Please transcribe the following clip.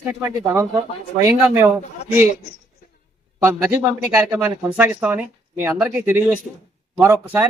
ధనంతో స్వయంగా మేము ఈ మజ్జిగ పంపిణీ కార్యక్రమాన్ని కొనసాగిస్తామని మీ అందరికీ తెలియజేస్తూ మరొకసారి.